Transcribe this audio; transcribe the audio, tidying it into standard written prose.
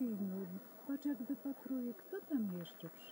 Pilnuj. Patrz, jak wypatruje, kto tam jeszcze przyjdzie.